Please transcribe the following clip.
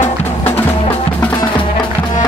(no speech)